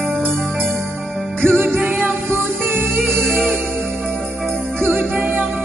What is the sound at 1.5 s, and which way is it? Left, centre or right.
Music, right.